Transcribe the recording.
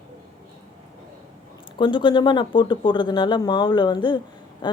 கொஞ்சம் கொஞ்சமாக நான் போட்டு போடுறதுனால மாவில் வந்து.